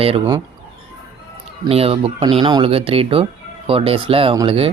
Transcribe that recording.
இருக்கும். நீங்கள் புக் பண்ணிங்கன்னா உங்களுக்கு 3 to 4 டேஸில் உங்களுக்கு.